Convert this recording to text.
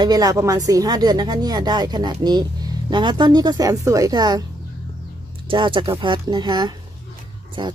เวลาประมาณ 4-5 เดือนนะคะเนี่ยได้ขนาดนี้นะคะต้นนี้ก็แสนสวยค่ะ เจ้าจักรพรรดินะคะ เจ้า